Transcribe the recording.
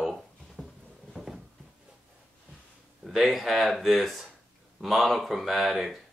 They had this monochromatic